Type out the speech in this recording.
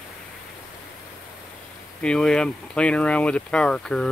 Anyway, I'm playing around with the power curve.